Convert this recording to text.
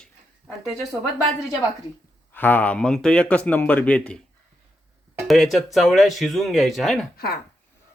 आणि त्याच्यासोबत बाजरीच्या भाकरी. हा, मग तर एकच नंबर बेत आहे. तर याच्यात चवळ्या शिजून घ्यायच्या आहे ना? हा.